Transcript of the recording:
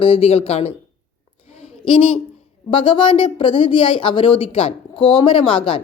പ്രതിനിധികൾക്കാണ്. ഇനി ഭഗവാന്റെ പ്രതിനിധിയായി അവരോധിക്കാൻ, കോമരമാകാൻ.